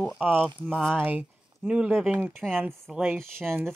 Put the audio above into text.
Of my New Living Translation.